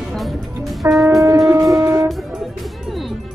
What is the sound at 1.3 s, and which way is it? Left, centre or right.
Music, right.